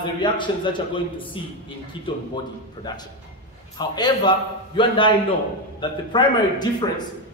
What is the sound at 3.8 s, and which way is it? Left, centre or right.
A man's voice, centre.